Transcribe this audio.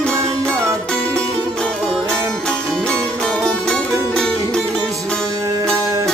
Για την ωρέμ, μην.